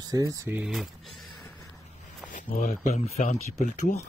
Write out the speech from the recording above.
On va quand même faire un petit peu le tour.